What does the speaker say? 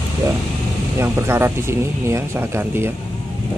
Ya, yang berkarat di sini ini ya, saya ganti ya.